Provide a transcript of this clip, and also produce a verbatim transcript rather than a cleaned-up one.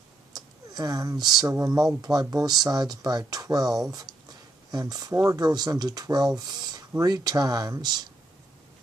And so we'll multiply both sides by twelve, and four goes into twelve three times.